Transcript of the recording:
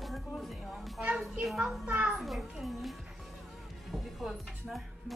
Currículozinho, ó, um É o que faltava. De closet, né?